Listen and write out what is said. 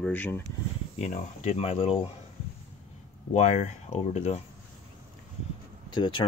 Version, you know, did my little wire over to the turn.